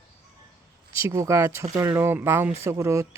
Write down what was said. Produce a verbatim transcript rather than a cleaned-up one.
지구가 저절로 마음속으로.